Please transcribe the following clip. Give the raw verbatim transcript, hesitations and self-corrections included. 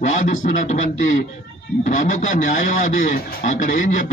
వాదిస్తున్నటువంటి ప్రముఖ న్యాయవాది అక్కడ ఏం చెప్పారు?